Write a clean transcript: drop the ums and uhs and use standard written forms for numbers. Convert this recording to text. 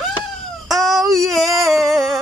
Oh yeah!